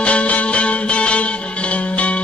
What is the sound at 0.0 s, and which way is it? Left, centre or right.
Music, left.